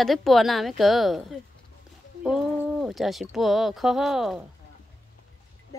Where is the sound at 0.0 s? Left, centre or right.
Centre.